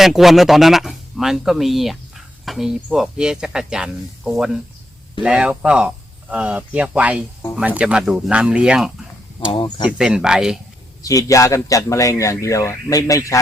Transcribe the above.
งกวนนะตอนนั้นอะ มันก็มีอ่ะ มีพวกเพี้ยจักจั่นกวน แล้วก็ เพี้ยไฟมันจะมาดูดน้ำเลี้ยง อ๋อครับ ที่เส้นใบ ฉีดยากำจัดแมลงอย่างเดียวไม่ใช้